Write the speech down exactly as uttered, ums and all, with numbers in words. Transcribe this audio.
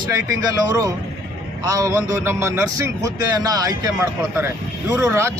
Nightingale ಅವರು ಆ ಒಂದು ನಮ್ಮ ನರ್ಸಿಂಗ್ ಹುದ್ದೆಯನ್ನು ಆಯ್ಕೆ ಮಾಡ್ಕೊಳ್ತಾರೆ. ಇವರು ರಾಜ್ಯ.